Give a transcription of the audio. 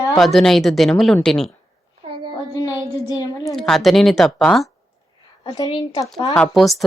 15 దినములుంటిని. 15 దినములు. అతనిని తప్ప అతనిని తప్ప.